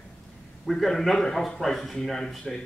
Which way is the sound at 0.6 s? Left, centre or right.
Centre.